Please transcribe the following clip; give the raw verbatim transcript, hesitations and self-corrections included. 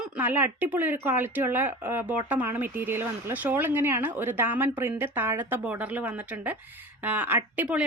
നല്ല അടിപൊളി ഒരു ക്വാളിറ്റിയുള്ള ബോട്ടമാണ് മെറ്റീരിയൽ വന്നിട്ടുള്ളത്. ഷോൾ ഇങ്ങനെയാണ്, ഒരു ദാമൻ പ്രിന്റ് താഴത്തെ ബോർഡറിൽ വന്നിട്ടുണ്ട്. അടിപൊളി.